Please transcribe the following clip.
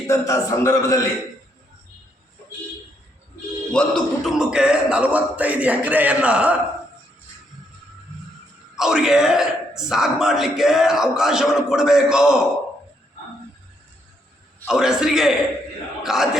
ಇದ್ದಂಥ ಸಂದರ್ಭದಲ್ಲಿ ಒಂದು ಕುಟುಂಬಕ್ಕೆ 45 ಎಕರೆಯನ್ನು ಅವರಿಗೆ ಸಾగు ಮಾಡಲಿಕ್ಕೆ ಅವಕಾಶವನ್ನು ಕೊಡಬೇಕು. ಅವ್ರ ಹೆಸರಿಗೆ ಖಾತೆ.